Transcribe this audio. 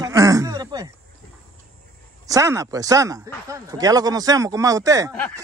Sana, pues, sana. Sí, sana. Porque ya lo conocemos, como es usted.